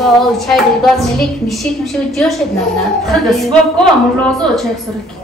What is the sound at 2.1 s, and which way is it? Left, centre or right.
Speech, centre.